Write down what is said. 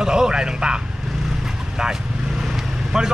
就好，来200，来。我跟你讲。